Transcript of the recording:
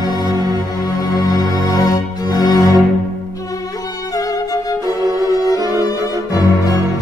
(no speech)